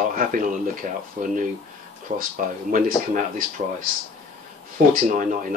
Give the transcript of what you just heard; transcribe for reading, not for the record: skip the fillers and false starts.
I have been on the lookout for a new crossbow, and when this came out at this price, $49.99,